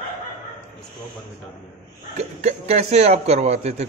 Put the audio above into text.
इसको अब बंद कर दिया है। कैसे आप करवाते थे?